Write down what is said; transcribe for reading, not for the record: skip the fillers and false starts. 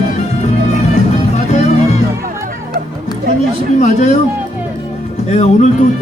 맞아요? 1022 맞아요? 예, 오늘 또.